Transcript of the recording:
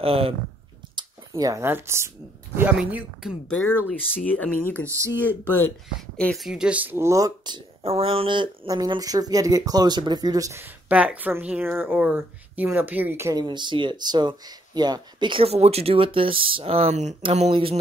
Yeah, that's, yeah, I mean, you can barely see it. I mean, you can see it, but if you just looked around it, I mean, I'm sure if you had to get closer, but if you're just back from here or even up here, you can't even see it. So, yeah, be careful what you do with this. I'm only using